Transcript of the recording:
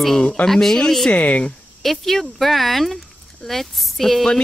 Amazing. Actually, if you burn, let's see.